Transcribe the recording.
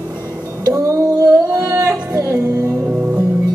Don't work that way.